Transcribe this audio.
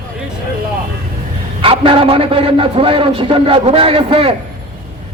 আপনারা মনে করেন না জুলাইয়ের অংশীজনরা ঘুমায় গেছে।